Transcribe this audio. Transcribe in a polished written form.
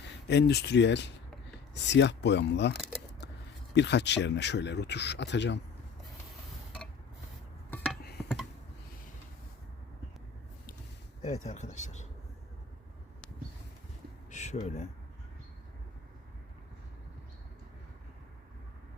Endüstriyel siyah boyamla birkaç yerine şöyle rutuş atacağım. Evet arkadaşlar. Şöyle.